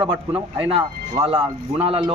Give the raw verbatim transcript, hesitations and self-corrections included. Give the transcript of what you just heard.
పట్టుకున్నాం. అయినా వాళ్ళ గుణాలలో.